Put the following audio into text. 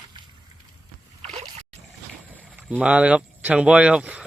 มาเลยครับช่างบอยครับ